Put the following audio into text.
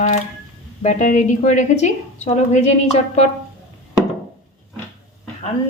আর batter ready করে রেখেছি, চলো ভেজে নিই চটপট। ঠান্ডা।